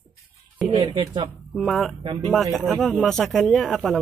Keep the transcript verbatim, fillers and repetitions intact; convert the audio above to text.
Ini Air kecap. Ma maka, apa masakannya apa namanya?